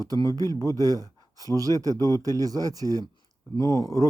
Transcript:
Автомобіль буде служити до утилізації, ну,